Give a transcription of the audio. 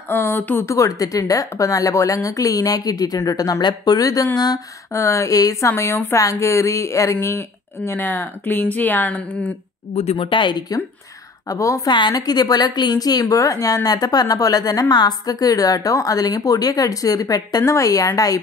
തൂത്ത് കൊടുത്തിട്ടുണ്ട്. അപ്പോൾ നല്ലപോലെ അങ്ങ് ക്ലീനാക്കി ഇട്ടിട്ടുണ്ട് കേട്ടോ. നമ്മളെപ്പോഴും ഇതങ്ങ് ഏത് സമയവും ഫാൻ കയറി ഇറങ്ങി ഇങ്ങനെ ക്ലീൻ ചെയ്യാൻ ബുദ്ധിമുട്ടായിരിക്കും. അപ്പോൾ ഫാനൊക്കെ ഇതേപോലെ ക്ലീൻ ചെയ്യുമ്പോൾ ഞാൻ നേരത്തെ പറഞ്ഞ പോലെ തന്നെ മാസ്ക് ഒക്കെ ഇടുക കേട്ടോ. അതില്ലെങ്കിൽ പൊടിയൊക്കെ അടിച്ചു കയറി പെട്ടെന്ന് വയ്യാണ്ടായി.